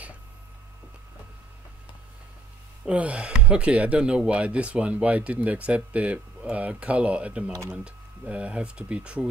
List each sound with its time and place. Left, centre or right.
2.8 s speech: centre